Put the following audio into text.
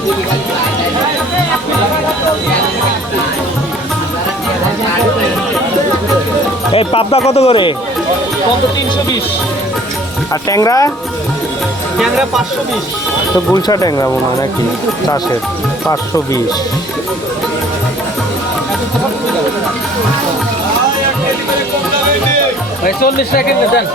এই পাবদা কত করে? 320। আর ট্যাংরা? ট্যাংরা 520। তো গুলশা ট্যাংরা মনে হয় নাকি চাষের, 520। ভাই 40 টাকা দেন।